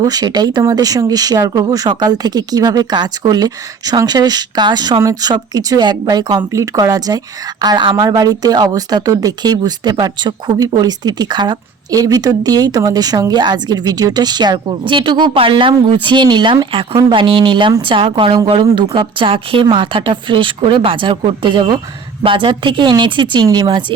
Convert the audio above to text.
সেটাই তোমাদের সঙ্গে শেয়ার করব। সকাল থেকে কিভাবে কাজ করলে সংসারের কাজ সমেত সব কিছু একবারে কমপ্লিট করা যায়। আর আমার বাড়িতে অবস্থা তো দেখেই বুঝতে পারছো, খুবই পরিস্থিতি খারাপ। এর ভিতর দিয়েই তোমাদের সঙ্গে আজকের ভিডিওটা শেয়ার করব। যেটুকু পারলাম গুছিয়ে নিলাম। এখন বানিয়ে নিলাম চা, গরম গরম 2 কাপ চা খেয়ে মাথাটা ফ্রেশ করে বাজার করতে যাব। বাজার থেকে এনেছি চিংড়ি মাছ।